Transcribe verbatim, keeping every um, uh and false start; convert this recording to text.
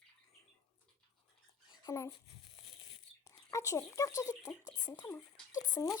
Hemen açıyorum. Gökçe gittim. Gitsin tamam. Gitsin ne?